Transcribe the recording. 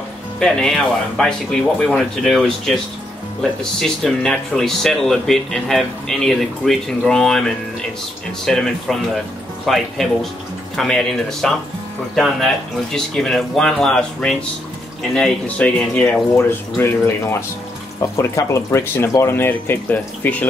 About an hour, and basically what we wanted to do is just let the system naturally settle a bit and have any of the grit and grime and sediment from the clay pebbles come out into the sump. We've done that, and we've just given it one last rinse, and now you can see down here our water's really, really nice. I've put a couple of bricks in the bottom there to keep the fish a